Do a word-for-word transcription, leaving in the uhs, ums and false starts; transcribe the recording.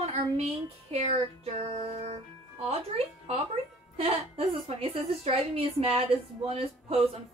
Our main character, Audrey? Aubrey? This is funny. It says it's driving me as mad as one is posed on.